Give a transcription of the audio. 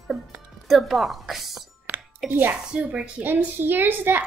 The box. It's super cute. And here's the